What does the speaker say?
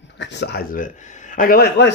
The size of it. Hang on, let's